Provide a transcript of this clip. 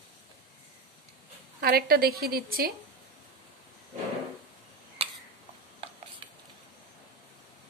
আরেকটা দেখিয়ে দিচ্ছি।